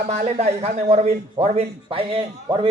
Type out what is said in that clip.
มาเล่นได้อีกครั้งหนึ่งวรวินวรวินไปเองวรวิน